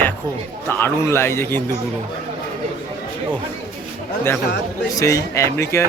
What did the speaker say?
দেখো দারুণ লাগছে কিন্তু পুরো। ও দেখো সেই আমেরিকার।